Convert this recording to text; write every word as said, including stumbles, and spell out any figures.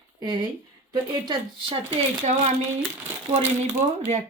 এই তো এটার সাথে এটাও আমি করে নিব।